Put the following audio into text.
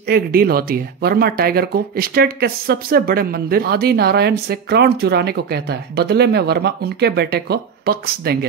एक डील होती है। वर्मा टाइगर को स्टेट के सबसे बड़े मंदिर आदि नारायण से क्राउन चुराने को कहता है। बदले में वर्मा उनके बेटे को बख्श देंगे।